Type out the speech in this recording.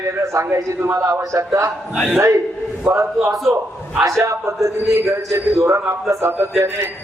वेगळं सांगायची तुम्हाला आवश्यकता नाही, परंतु असो, अशा पद्धतीने गळचेपी धोरण आपलं सातत्याने.